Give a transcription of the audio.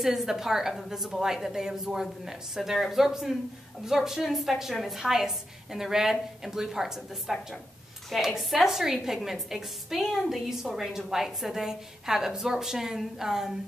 Is the part of the visible light that they absorb the most. So their absorption spectrum is highest in the red and blue parts of the spectrum. Okay, accessory pigments expand the useful range of light, so they have absorption